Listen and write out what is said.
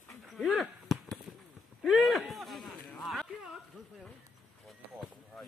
Tira! Tira!